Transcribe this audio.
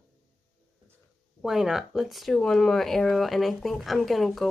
Why not? Let's do one more arrow, and I think I'm gonna go